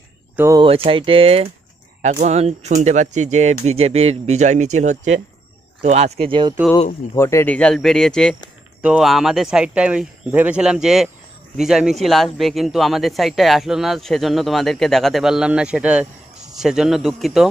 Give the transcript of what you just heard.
তো ওই সাইডে এখন শুনতে পাচ্ছি যে বিজেপির বিজয় মিছিল হচ্ছে। তো আজকে যেহেতু ভোটের রেজাল্ট বেরিয়েছে, তো আমাদের সাইডটায় ভেবেছিলাম যে বিজয় মিছিল আসবে, কিন্তু আমাদের সাইডটায় আসলো না, সেজন্য তোমাদেরকে দেখাতে পারলাম না, সেজন্য দুঃখিত।